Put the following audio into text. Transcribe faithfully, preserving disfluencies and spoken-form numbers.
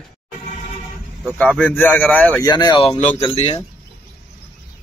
तो काफी इंतजार कराया भैया ने, अब हम लोग चल दिए हैं।